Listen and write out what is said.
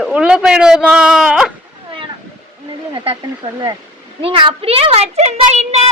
உள்ள போயிடுவோமா? வேணாம், இல்லைங்க, டக்குன்னு சொல்லு. நீங்க அப்படியே வச்சிருந்தா.